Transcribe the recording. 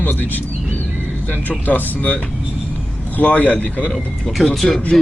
Olmadığı için yani çok da aslında kulağa geldiği kadar abuk Kötü uzatıyorum şu an.